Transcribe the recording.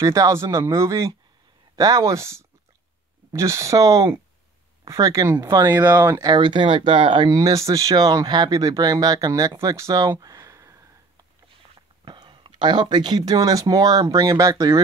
3000, the movie. That was just so freaking funny though, and everything like that. I miss the show. I'm happy they bring it back on Netflix though. I hope they keep doing this more and bringing back the